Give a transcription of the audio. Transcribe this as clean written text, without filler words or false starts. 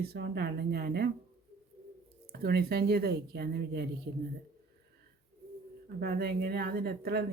കൊണ്ടാണ് ഞാൻ തുണിസഞ്ചി തയ്ക്കാമെന്ന് വിചാരിക്കുന്നത്. അപ്പോൾ അതെങ്ങനെ, അതിനെത്ര